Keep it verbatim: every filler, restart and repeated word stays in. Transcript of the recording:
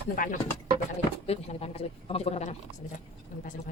หนึ่งปลาพี่น้องปึ๊บหนึ่งปลาเลยเอามาคนละกันนะใส่เลยจ้ะหนึ่งปลาใส่ลงไป